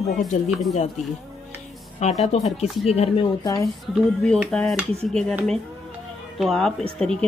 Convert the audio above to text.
बहुत जल्दी बन जाती है। आटा तो हर किसी के घर में होता है, दूध भी होता है हर किसी के घर में, तो आप इस तरीके।